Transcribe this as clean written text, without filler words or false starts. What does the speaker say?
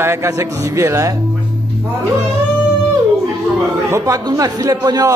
Jakaś jakiś wiele. Chłopaków na chwilę poniosło.